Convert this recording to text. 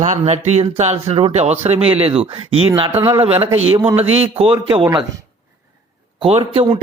నటించాల్సినటువంటి అవసరమే లేదు. ఈ నటనల వెనక ఏమున్నది? కోరిక ఉన్నది. కోరిక ఉంటే.